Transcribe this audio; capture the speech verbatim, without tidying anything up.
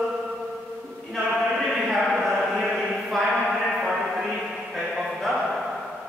In our country we have the nearly five hundred forty-three type of the.